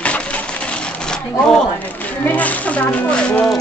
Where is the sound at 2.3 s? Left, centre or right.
Centre.